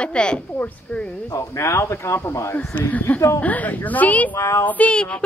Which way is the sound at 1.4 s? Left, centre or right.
Left.